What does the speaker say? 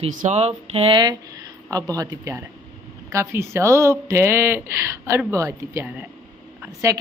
Soft है और बहुत ही प्यारा है, काफ़ी सॉफ्ट है और बहुत ही प्यारा है।